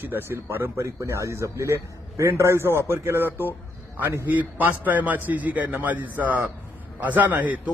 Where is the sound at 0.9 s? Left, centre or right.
Right.